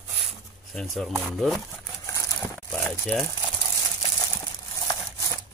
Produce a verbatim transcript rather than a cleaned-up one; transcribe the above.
Sensor mundur apa aja.